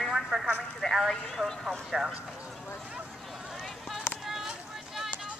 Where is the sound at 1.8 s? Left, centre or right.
Centre.